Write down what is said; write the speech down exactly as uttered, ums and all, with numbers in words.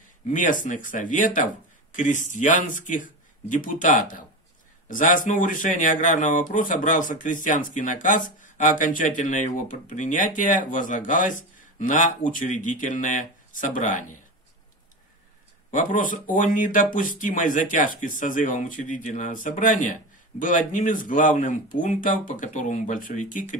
местных советов крестьянских депутатов. За основу решения аграрного вопроса брался крестьянский наказ, а окончательное его принятие возлагалось на учредительное собрание. Вопрос о недопустимой затяжке с созывом учредительного собрания был одним из главных пунктов, по которому большевики